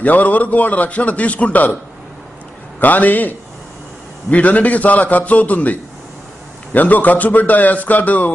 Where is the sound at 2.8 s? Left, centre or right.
Left.